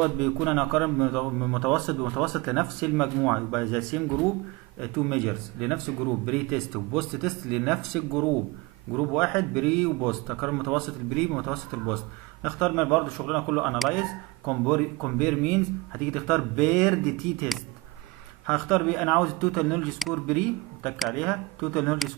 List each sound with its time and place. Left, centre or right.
0.0 s a man's voice: centre